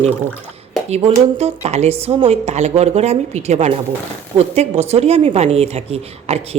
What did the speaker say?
নেব। কী বলুন তো, তালের সময় তাল গড়গড়ে আমি পিঠে বানাবো। প্রত্যেক বছরই আমি বানিয়ে থাকি আর।